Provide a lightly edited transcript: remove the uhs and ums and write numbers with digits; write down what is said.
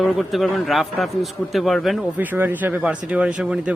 করতে পারবেন, rough tough use করতে পারবেন, অফিস ওয়্যার হিসাবে, ভার্সিটি ওয়্যার হিসেবে নিতে।